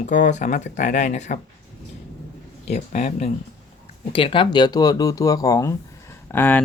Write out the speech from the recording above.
ก็สามารถทักทายได้นะครับ เดี๋ยวแป๊บหนึ่ง โอเคครับ เดี๋ยวตัวดูตัวของ